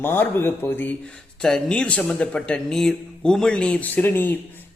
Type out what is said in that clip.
மார்பக பகுதி, நீர் சம்பந்தப்பட்ட நீர், உமிழ்நீர், சிறுநீர்.